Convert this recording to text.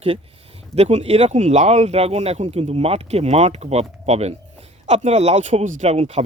দেখুন, এরকম লাল ড্রাগন এখন কিন্তু মাঠকে মাঠ পাবেন। আপনারা লাল সবুজ ড্রাগন খাবেন।